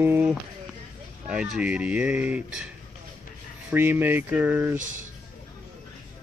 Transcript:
IG-88, Freemakers.